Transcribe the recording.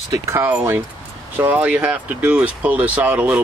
Cowling. So all you have to do is pull this out a little